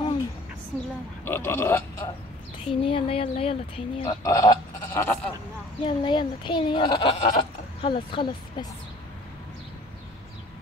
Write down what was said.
بسم الله الرحمن الرحيم. طحيني يلا يلا يلا طحيني يلا يلا يلا طحيني يلا. خلص خلص بس.